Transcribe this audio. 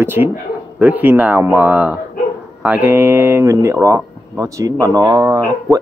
Chín tới khi nào mà hai cái nguyên liệu đó nó chín và nó quện.